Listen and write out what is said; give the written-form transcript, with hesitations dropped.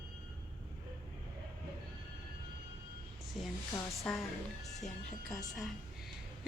เสียงก่อสร้าง เสียงเขาก่อสร้าง